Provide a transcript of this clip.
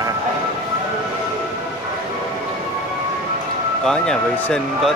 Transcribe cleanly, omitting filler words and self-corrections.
Có nhà vệ sinh, có.